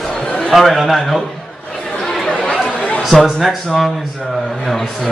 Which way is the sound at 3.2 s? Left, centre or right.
Centre.